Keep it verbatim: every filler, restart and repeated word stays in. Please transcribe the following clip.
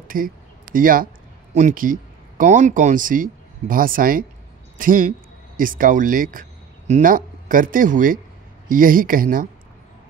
थे या उनकी कौन कौन सी भाषाएं थीं, इसका उल्लेख न करते हुए यही कहना।